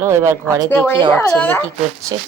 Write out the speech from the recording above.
এবার ঘরে দেখি আমার ছেলে কি করছে।